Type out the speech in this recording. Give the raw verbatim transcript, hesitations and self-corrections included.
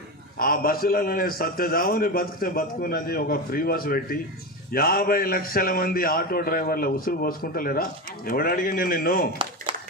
ఆ బస్సులలోనే సత్యజావుని బతికితే బతుకున్నది ఒక ఫ్రీ బస్సు పెట్టి యాభై లక్షల మంది ఆటో డ్రైవర్ల ఉసురు పోసుకుంటలేరా? ఎవడు అడిగిండు నిన్ను?